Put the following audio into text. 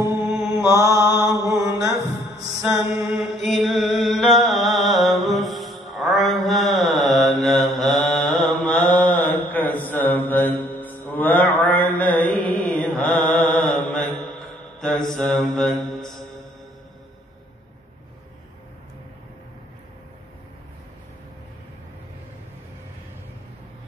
الله نفسا إلا وسعها لها ما كسبت وعليها ما اكتسبت.